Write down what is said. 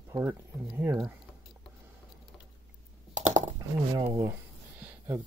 Part in here. And I'll have the